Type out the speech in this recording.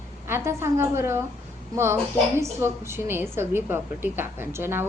आता सांगा बरं, मग तुम्ही स्वखुशीने सगळी प्रॉपर्टी काकांच्या नावावर.